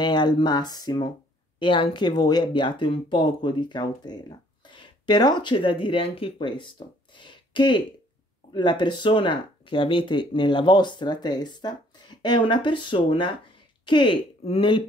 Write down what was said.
È al massimo e anche voi abbiate un poco di cautela. Però c'è da dire anche questo, che la persona che avete nella vostra testa è una persona che nel